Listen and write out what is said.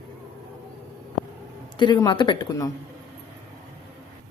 తిరుగుమాత పెట్టుకుందాం.